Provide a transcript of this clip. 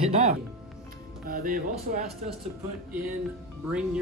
Hit dial. They have also asked us to put in bring your